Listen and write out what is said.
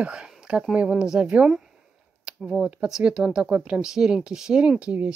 Как мы его назовем? Вот, по цвету он такой прям серенький-серенький весь.